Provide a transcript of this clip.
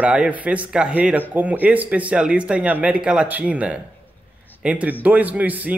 Breyer fez carreira como especialista em América Latina. Entre 2005